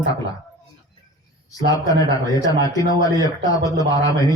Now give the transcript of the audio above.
टाकला? स्लाब का नाही टाकला? याच्या नाकी नऊ आले, एकटा बदल 12 महिने.